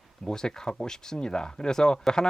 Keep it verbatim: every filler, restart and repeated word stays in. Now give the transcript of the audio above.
모색하고 싶습니다. 그래서 하나.